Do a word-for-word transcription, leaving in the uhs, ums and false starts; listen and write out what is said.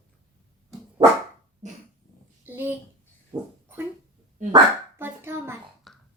리콘 응. 버터 맛.